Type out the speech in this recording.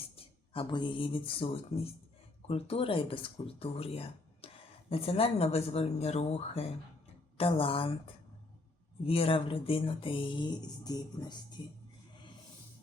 Або її відсутність, культура і безкультур'я, національно-визвольні рухи, талант, віра в людину та її здібності.